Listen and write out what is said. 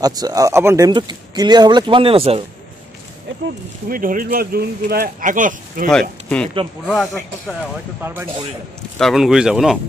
আচ্ছা, আপোনাৰ ডেমটো ক্লিয়াৰ হ'বলৈ কিমান দিন আছে আৰু? এইটো তুমি ধৰি লোৱা June, July, August, একদম 15 আগষ্টত হয়তো টাৰবাইন ঘূৰি যাব। টাৰবাইন ঘূৰি যাব ন?